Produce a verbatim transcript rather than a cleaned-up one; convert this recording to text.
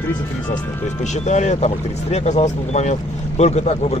тридцать три сосны. То есть посчитали, там их тридцать три оказалось на тот момент. Только так выбрали.